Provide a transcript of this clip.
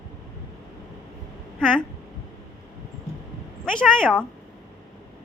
ฮะ ไม่ใช่เหรอ?